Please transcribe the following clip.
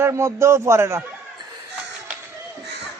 মধ্যেও পড়ে না।